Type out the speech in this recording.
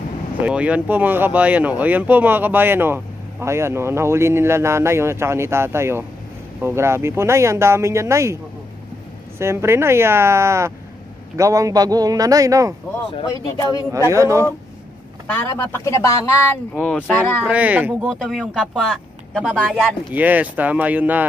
So, yan po mga kabayan, oh. Ayan po mga kabayan, oh. Ayan, oh. Nahuli nila nanay, oh, at saka ni tatay, oh. Oh, grabe po, nay. Ang dami niyan, nay. Siyempre, nay, gawang bagoong nanay, no? Oo, pwede gawing Ayan, bagoong para mapakinabangan. Oh, siyempre. Para hindi magugutom yung kapwa kababayan. Yes, tama yun, nay.